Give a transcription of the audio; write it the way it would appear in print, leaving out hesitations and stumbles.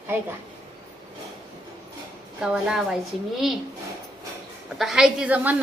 आहे का? कवा लावायची मी आता? हाय तिचं म्हणणं.